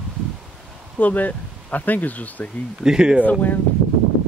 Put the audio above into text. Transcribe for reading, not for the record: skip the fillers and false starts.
A little bit. I think it's just the heat. Yeah. It's the wind.